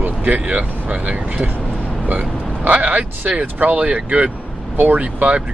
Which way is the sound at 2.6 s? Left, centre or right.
Right.